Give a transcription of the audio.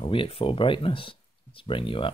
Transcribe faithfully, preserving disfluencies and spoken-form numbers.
Are we at full brightness? Let's bring you up.